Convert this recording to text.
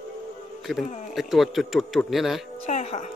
คือเป็นไอตัวจุดจุดจุดเนี้ยนะ ใช่ค่ะ